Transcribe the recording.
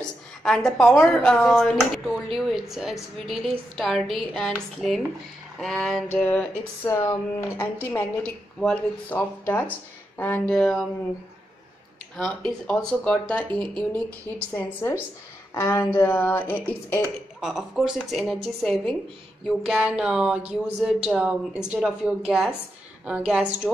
And the power So as I told you, it's really sturdy and slim, and it's anti-magnetic wall with soft touch, and it's also got the unique heat sensors, and of course it's energy saving. You can use it instead of your gas stove.